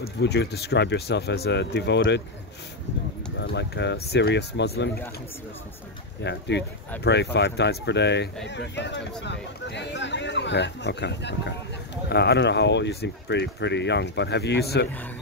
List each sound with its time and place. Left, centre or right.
0.2 s speech: left
3.3 s speech: left
6.2 s speech: left